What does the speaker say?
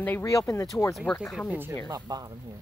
When they reopen the tours, we're coming here. My bottom here.